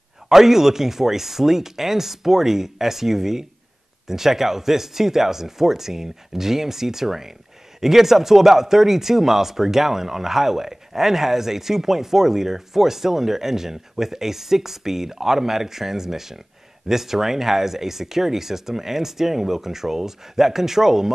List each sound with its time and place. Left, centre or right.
0.3 s speech: centre